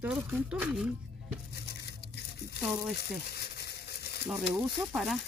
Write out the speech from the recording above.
Todo junto y todo este lo reuso para